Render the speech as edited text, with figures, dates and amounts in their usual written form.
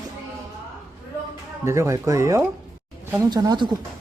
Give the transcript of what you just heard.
내려갈 거예요? 자동차 놔두고.